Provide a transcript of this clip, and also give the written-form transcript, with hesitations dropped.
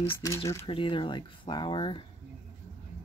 These are pretty. They're like flower.